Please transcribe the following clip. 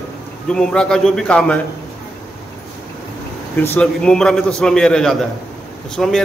जो मुंब्रा का जो भी काम है, फिर मुंब्रा में तो स्लम एरिया ज़्यादा है, तो स्लम।